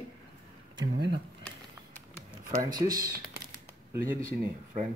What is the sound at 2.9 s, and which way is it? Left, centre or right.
Speech, right.